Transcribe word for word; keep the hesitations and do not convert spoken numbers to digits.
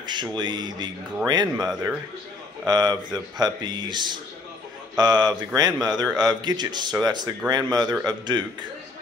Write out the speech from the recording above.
Actually, the grandmother of the puppies, of the grandmother of Gidget. So that's the grandmother of Duke.